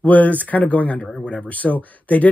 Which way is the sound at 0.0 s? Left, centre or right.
Left.